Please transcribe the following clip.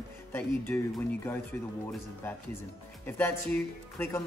that you do when you go through the waters of baptism. If that's you, click on